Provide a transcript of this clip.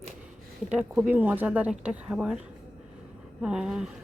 এটা খুবই মজাদার একটা খাবার।